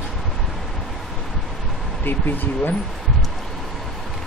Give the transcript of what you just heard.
TPG1.